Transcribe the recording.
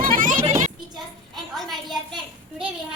Teachers and all my dear friends. Today we have.